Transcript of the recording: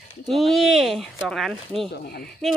นี่สองอันนี่ สองอัน นี่